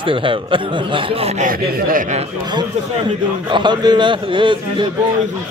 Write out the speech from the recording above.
Still have. How's the family doing? Alhamdulillah, good. The boys.